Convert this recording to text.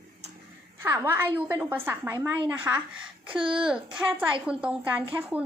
ถามว่าอายุเป็นอุปสรรคไหมไม่นะคะ คือแค่ใจคุณตรงกันแค่คุณ